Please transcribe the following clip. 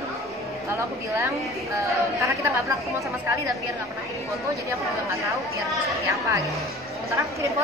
Lalu aku bilang, karena kita nggak pernah ketemu sama sekali dan Pierre nggak pernah kirim foto, jadi aku juga nggak tahu Pierre itu seperti apa gitu. Sementara aku kirim foto.